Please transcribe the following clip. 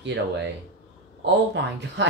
Get away. Oh my god.